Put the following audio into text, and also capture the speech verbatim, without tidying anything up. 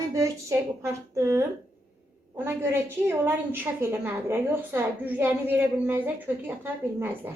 Böyük çiçək qopartdım. Ona görə ki, onlar inkişaf eləməlidirlər. Yoxsa güclərini verə bilməzlər, kötü ata bilməzlər.